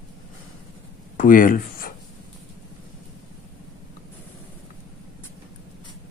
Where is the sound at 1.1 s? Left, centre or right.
Left.